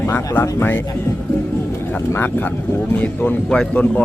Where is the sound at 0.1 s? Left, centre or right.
Left.